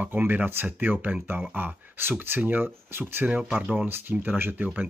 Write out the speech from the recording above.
Kombinace tiopental a succinyl, pardon, s tím teda, že tiopental